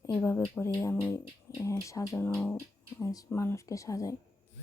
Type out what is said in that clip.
এইভাবে করে আমি সাজানো মানুষকে সাজাই।